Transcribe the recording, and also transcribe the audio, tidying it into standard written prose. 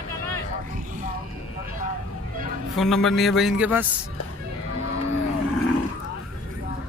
Phone number नहीं है भाई इनके पास।